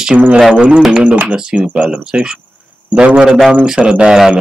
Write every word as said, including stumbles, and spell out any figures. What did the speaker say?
چې موږ راولو، window plus semicolon، صحیح شو. دا ګوره، دا موږ سره دا راغله.